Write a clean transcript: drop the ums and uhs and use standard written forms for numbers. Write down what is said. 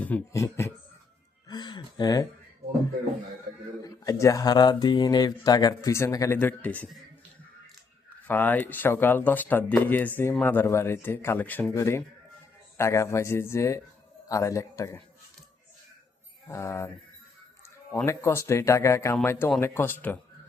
হ্যাঁ, আজ সারা দিন এই টাকার পিছনে খালি দৌড়তেছি। প্রায় সকাল 10টার দিকে গেছি মাদার বাড়িতে কালেকশন করি, টাকা পাইছি যে 2.5 লাখ টাকা। আর অনেক কষ্ট, এই টাকা কামাইতে অনেক কষ্ট।